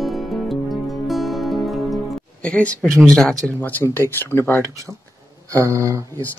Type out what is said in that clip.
Hey guys, it's me Raj and watching Tech from Nepal YouTube channel. Yes,